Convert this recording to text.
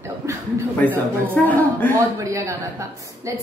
पैसा पैसा। बहुत बढ़िया गाना था। लेट्स।